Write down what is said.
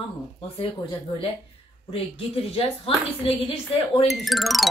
Tamam mı? Masaya koyacağız böyle. Buraya getireceğiz. Hangisine gelirse orayı düşürmeye çalışacağız.